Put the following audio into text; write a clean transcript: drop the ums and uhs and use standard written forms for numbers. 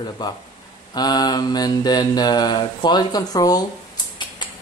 The buck. And then quality control.